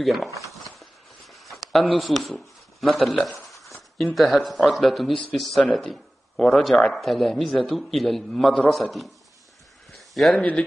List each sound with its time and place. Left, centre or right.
0.0 s a man's voice: centre
0.3 s speech: right
0.7 s writing: centre
4.1 s a man's voice: centre
9.8 s a sound: centre
10.3 s speech: left